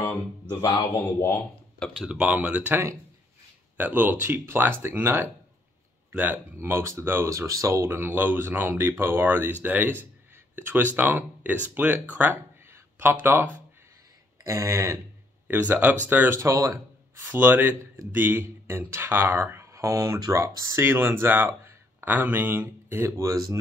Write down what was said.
From the valve on the wall up to the bottom of the tank. That little cheap plastic nut that most of those are sold in Lowe's and Home Depot are these days. It twists on, it split, cracked, popped off, and it was an upstairs toilet, flooded the entire home, dropped ceilings out. I mean, it was